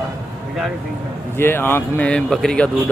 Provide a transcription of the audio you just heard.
ये आँख में बकरी का दूध।